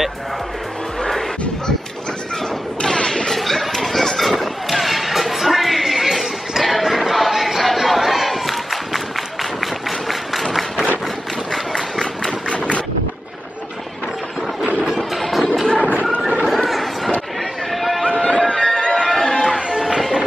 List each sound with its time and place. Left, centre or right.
2.8 s artillery fire: centre
3.3 s a sound: centre
6.6 s crowd: centre
11.5 s run: centre
12.4 s vehicle: left
15.0 s music: centre
16.4 s chatter: centre
17.7 s a sound: centre
18.1 s music: left
18.9 s music: centre
19.5 s music: centre